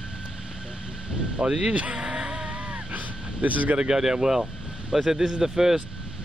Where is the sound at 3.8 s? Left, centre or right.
Centre.